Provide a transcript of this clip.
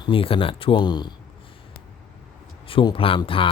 นี่ขนาดช่วง prime time.